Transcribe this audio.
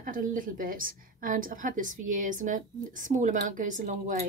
Add a little bit, and I've had this for years, and a small amount goes a long way.